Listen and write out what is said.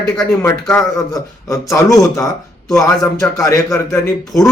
ठिकाणी मटका चालू होता तो आज आमच्या कार्यकर्त्यांनी फोडून.